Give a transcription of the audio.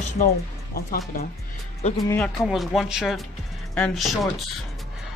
Snow on top of that. Look at me, I come with one shirt and shorts.